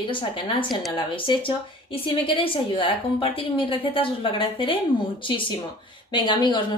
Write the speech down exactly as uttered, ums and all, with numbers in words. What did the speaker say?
Suscribiros al canal si aún no lo habéis hecho y si me queréis ayudar a compartir mis recetas os lo agradeceré muchísimo. Venga amigos, nos